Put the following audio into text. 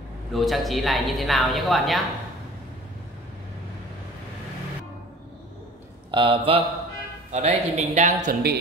đồ trang trí này như thế nào nhé các bạn nhé. Vâng, ở đây thì mình đang chuẩn bị.